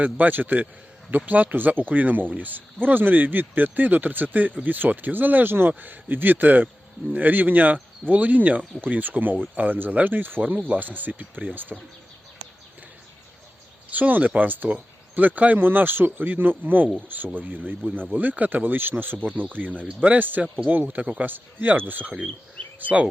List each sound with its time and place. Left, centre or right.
0.0 s speech: right
13.9 s speech: right